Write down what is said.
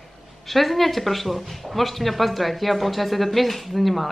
6 занятий прошло. Можете меня поздравить. Я, получается, этот месяц занималась.